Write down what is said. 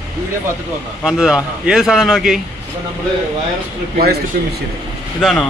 Video பார்த்துட்டு വന്നതാ. ഏത് സാധനം നോക്കി? Wire stripping machine. ഇതാണോ?